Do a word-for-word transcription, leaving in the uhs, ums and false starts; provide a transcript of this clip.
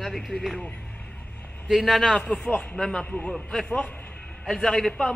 Avec les vélos. Des nanas un peu fortes, même un peu très fortes, elles n'arrivaient pas à